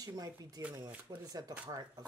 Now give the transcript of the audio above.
You might be dealing with. What is at the heart of